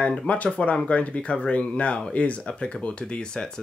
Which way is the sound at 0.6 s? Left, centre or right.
Left.